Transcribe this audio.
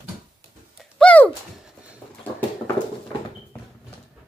Woo!